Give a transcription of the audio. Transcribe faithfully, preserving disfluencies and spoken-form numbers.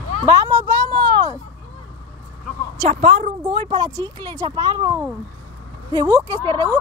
Vamos, vamos. Chaparro, un gol para Chicle, Chaparro. Rebúsquese, rebúsquese.